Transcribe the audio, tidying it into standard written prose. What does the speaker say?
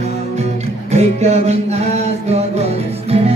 Wake up and ask God what is.